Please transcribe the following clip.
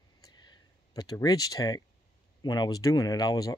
But the Ridgetec, when I was doing it, I was